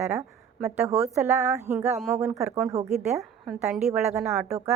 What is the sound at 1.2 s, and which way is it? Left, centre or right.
A woman's voice, centre.